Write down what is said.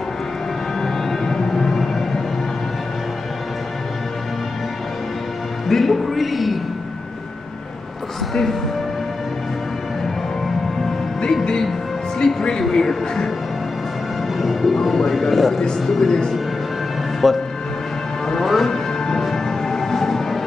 They look really stiff. They sleep really weird. Oh my god, look at this, look at this. What?